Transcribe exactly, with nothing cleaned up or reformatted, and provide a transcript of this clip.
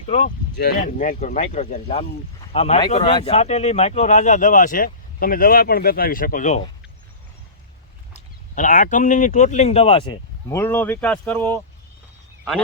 Micro micro જેન એટલે આમ આ માઇક્રોજેન રાજા. સાટેલી માઇક્રો રાજા દવા છે. તમે દવા પણ બતાવી શકો છો. અને આ કંપનીની ટોટલિંગ દવા છે. મૂળનો વિકાસ કરવો.